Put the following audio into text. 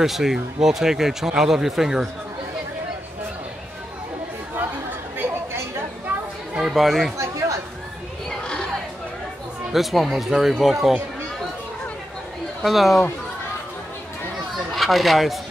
Seriously, we'll take a chunk out of your finger. Hey, buddy. This one was very vocal. Hello. Hi, guys.